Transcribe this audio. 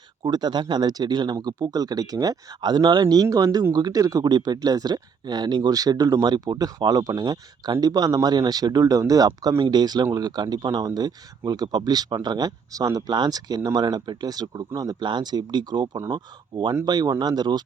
கொடுத்தா தாங்க அந்த செடியில் நமக்கு பூக்கள் கிடைக்குங்க. அதனால நீங்கள் வந்து உங்கள்கிட்ட இருக்கக்கூடிய ஃபெர்டிலைசரை நீங்கள் ஒரு ஷெட்யூல்டு மாதிரி போட்டு ஃபாலோ பண்ணுங்கள். கண்டிப்பாக அந்த மாதிரியான ஷெட்யூல்டை வந்து அப்கமிங் டேஸில் உங்களுக்கு கண்டிப்பாக நான் வந்து உங்களுக்கு பப்ளிஷ் பண்ணுறேங்க. ஸோ அந்த பிளான்ஸுக்கு என்ன மாதிரியான ஃபெர்டிலைசர் கொடுக்கணும், அந்த பிளான்ஸை எப்படி க்ரோ பண்ணணும், ஒன் பை ஒன்னாக அந்த ரோஸ்.